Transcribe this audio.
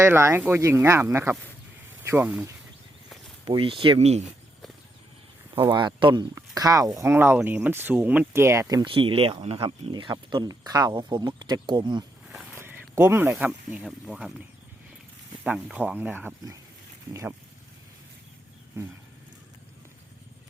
หลายก็ยิ่งงามนะครับ ช่วงนี้ ปุ๋ยเคมี เพราะว่าต้นข้าวของเรานี่มันสูงมันแก่เต็มที่แล้วนะครับ นี่ครับ ต้นข้าวของผมมันจะกลม กลมเลยครับ นี่ครับบ่ครับนี่ ตั้งท้องแล้วครับ นี่ครับ